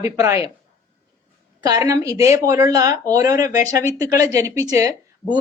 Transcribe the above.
അഭിപ്രായം. കാരണം ഇതേപോലുള്ള ഓരോരോ വിഷവിത്തുക്കളെ ജനിപ്പിച്ച്.